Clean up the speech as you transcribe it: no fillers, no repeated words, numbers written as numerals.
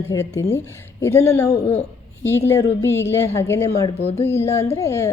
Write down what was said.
ಹೇಳ್ತೀನಿ. ಇದನ್ನು ನಾವು ಈಗಲೇ ರುಬ್ಬಿ ಈಗಲೇ ಹಾಗೇ ಮಾಡ್ಬೋದು, ಇಲ್ಲ ಅಂದರೆ.